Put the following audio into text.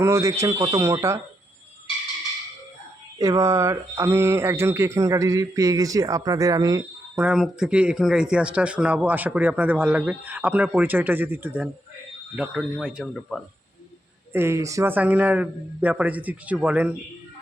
দেখছেন কত মোটা। এবার আমি একজনকে এখানকারই পেয়ে গেছি, আপনাদের আমি ওনার মুখ থেকে এখানকার ইতিহাসটা শোনাবো, আশা করি আপনাদের ভালো লাগবে। আপনার পরিচয়টা যদি একটু দেন। ডক্টর নিমাই চন্দ্র পাল। এই শ্রীবাস আঙ্গিনার ব্যাপারে যদি কিছু বলেন।